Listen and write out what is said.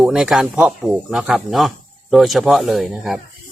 ในการเพาะปลูกนะครับเนาะโดยเฉพาะเลยนะครับ